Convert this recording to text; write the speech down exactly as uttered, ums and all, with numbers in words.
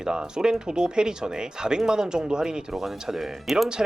쏘렌토도 페리 전에 사백만 원 정도 할인이 들어가는 차들, 이런 차량.